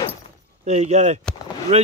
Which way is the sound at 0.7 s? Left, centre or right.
Right.